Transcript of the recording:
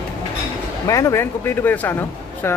May ano ba yan? Kumpleto ba yun sa ano? Sa